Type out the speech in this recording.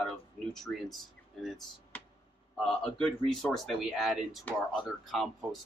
Of nutrients, and it's a good resource that we add into our other compost.